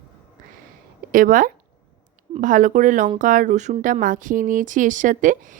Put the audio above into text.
এবার ভালো করে লঙ্কা আর রসুনটা মাখিয়ে নিয়েছি এর সাথে।